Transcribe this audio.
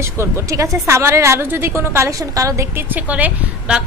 করব, ঠিক আছে? সামারের আরও যদি কোনো কালেকশন কারো দেখতে ইচ্ছে করে বা।